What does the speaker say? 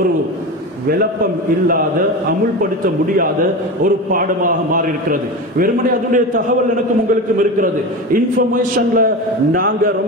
ஒரு விளப்பம் இல்லாத, அமுல்படுத்த முடியாத ஒரு பாடமாக மாறி இருக்கிறது. வெறுமனே அதனுடைய தகவல் எனக்கும் உங்களுக்கும் இருக்கிறது. இன்ஃபர்மேஷன்ல நாங்க ரொம்ப